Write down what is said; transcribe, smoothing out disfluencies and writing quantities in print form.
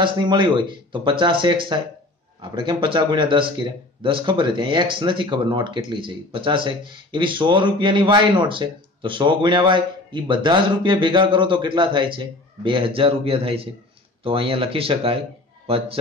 50ની મળી હોય તો 50 એક્સ થાય. આપણે કેમ 50 ગુણ્યા 10 કર્યા? 10 ખબર હતી, એક્સ નથી ખબર નોટ કેટલી છે, 50 એક્સ. એવી 100 રૂપિયાની વાય not છે તો 100 ગુણ્યા વાય, એ બધા જ રૂપિયા ભેગા કરો તો કેટલા થાય છે? 2000 રૂપિયા થાય છે. તો અહીંયા લખી શકાય 50.